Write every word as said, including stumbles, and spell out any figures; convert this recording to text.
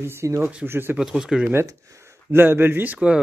Vis inox ou je sais pas trop ce que je vais mettre. De la belle vis quoi.